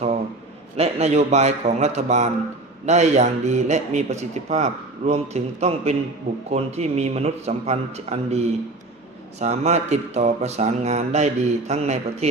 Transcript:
และนโยบายของรัฐบาลได้อย่างดีและมีประสิทธิภาพ รวมถึงต้องเป็นบุคคลที่มีมนุษยสัมพันธ์อันดี สามารถติดต่อประสานงานได้ดีทั้งในประเทศ